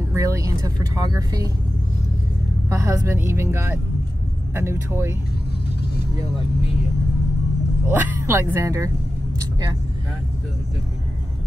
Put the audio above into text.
Really into photography. My husband even got a new toy. Yeah, like me. Like Xander. Yeah. Not the different.